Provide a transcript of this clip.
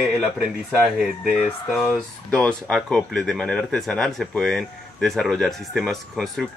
El aprendizaje de estos dos acoples de manera artesanal se pueden desarrollar sistemas constructivos.